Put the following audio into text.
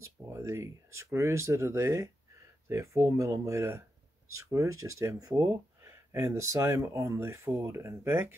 By the screws that are there, they're 4mm screws, just M4, and the same on the forward and back.